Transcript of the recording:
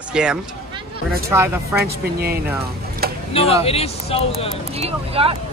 Scammed. We're going to try the French beignet now. No, it is so good. You get what we got?